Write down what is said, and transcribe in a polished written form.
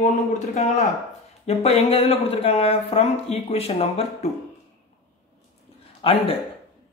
ஒன்று கொடுத்துருக்காங்களா? எப்போ எங்கள் இதில் கொடுத்துருக்காங்க? From equation number 2 and.